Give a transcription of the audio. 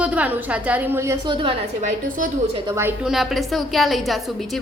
શોધવાનું છે, આ ચારે મૂલ્ય શોધવાના છે. વાય ટુ શોધવું છે, તો વાય ટુને આપણે સૌ ક્યાં લઈ જશું? બીજી.